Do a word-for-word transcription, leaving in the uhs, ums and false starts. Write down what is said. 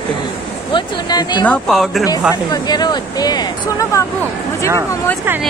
वो चूना नहीं, इतना पाउडर भाई वगैरह होते हैं। सुनो बाबू, मुझे भी मोमोज खाने।